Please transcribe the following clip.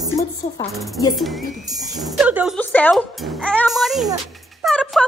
Cima do sofá. E assim... Meu Deus do céu! É a Amorinha! Para, por favor!